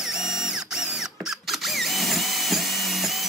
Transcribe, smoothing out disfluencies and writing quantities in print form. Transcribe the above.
(no speech)